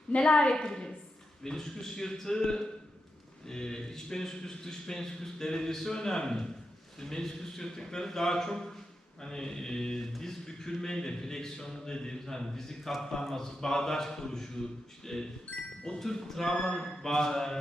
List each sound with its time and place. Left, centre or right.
0.1 s a woman's voice: left